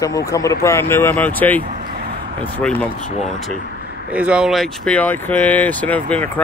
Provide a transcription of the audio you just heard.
And we'll come with a brand new MOT and 3 months warranty. It is all HPI clear, so never been a crash.